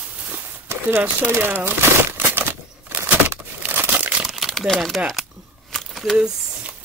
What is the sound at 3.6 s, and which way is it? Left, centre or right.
Crumpling, right.